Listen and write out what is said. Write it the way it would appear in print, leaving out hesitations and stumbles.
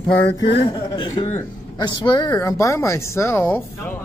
Parker. Sure. I swear, I'm by myself.